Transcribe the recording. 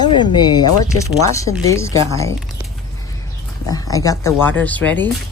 Me. I was just watching this guy. I got the waters ready.